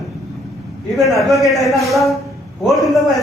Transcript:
Even advocate అయినా కూడా కోర్టులో.